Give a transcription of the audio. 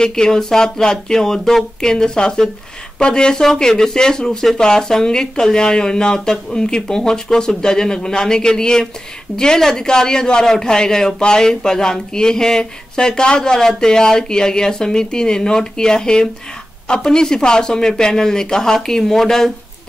केवल 7 राज्यों और 2 केंद्र शासित प्रदेशों के विशेष रूप से प्रासंगिक कल्याण योजनाओं तक उनकी पहुंच को सुविधाजनक बनाने के लिए जेल अधिकारियों द्वारा उठाए गए उपाय प्रदान किए हैं। सरकार द्वारा तैयार किया गया समिति ने नोट किया है। अपनी सिफारिशों में पैनल ने कहा कि मॉडल।